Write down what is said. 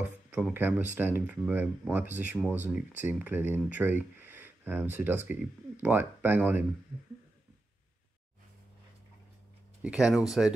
From a camera standing from where my position was, and you can see him clearly in the tree. So it does get you right bang on him. You can also